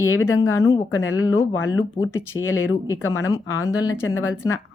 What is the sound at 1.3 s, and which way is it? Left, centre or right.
Speech, left.